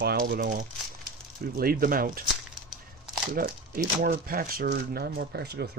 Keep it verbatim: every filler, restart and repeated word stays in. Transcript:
Pile, but oh well. We've laid them out. So we got eight more packs or nine more packs to go through.